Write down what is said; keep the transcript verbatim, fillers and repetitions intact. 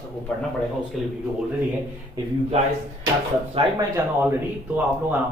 वो पढ़ना पड़ेगा, उसके लिए वीडियो ऑलरेडी है। If you guys have subscribe my channel already तो आप लोग आराम।